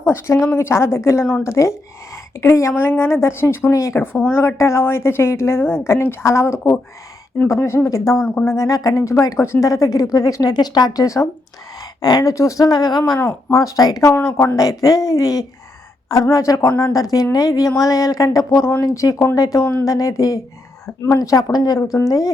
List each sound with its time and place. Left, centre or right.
0.0 s speech: left
4.0 s speech: left
11.0 s speech: left
16.9 s speech: left
21.5 s speech: left
21.9 s speech: left